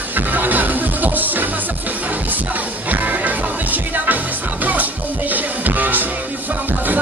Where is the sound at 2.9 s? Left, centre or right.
Right.